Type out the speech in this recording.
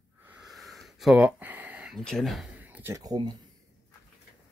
Ça va. Nickel. Nickel chrome.